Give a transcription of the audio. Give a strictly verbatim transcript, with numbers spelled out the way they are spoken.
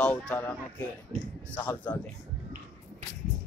तआला के साहबज़ादे हैं।